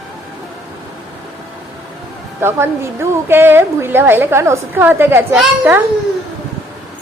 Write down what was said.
তখন দিদুকে ভুইলে ভাইলে কারণ ওষুধ খাওয়াতে গেছে একটা।